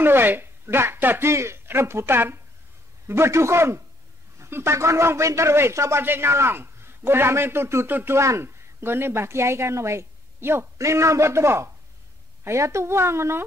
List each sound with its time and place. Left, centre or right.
0.0 s speech: right
1.3 s a woman's voice: right
6.0 s a man's voice: right
8.2 s speech: right
8.8 s a woman's voice: right
10.8 s a woman's voice: right